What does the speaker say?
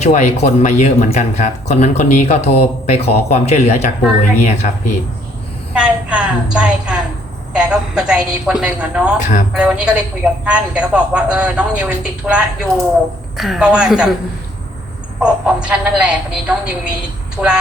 ช่วยคนมาเยอะเหมือนกันครับคนนั้นคนนี้ก็โทรไปขอความช่วยเหลือจากปู่อย่างเงี้ยครับพี่ ใช่ค่ะใช่ค่ะแกก็ใจดีคนหนึ่งอะเนาะ ครับ เลยวันนี้ก็เลยคุยกับท่านแกก็บอกว่าเออน้องนิวยังติดธุระอยู่ ค่ะ ก็ว่าจะ ของท่านนั่นแหละพอดีน้องนิวมีธุระ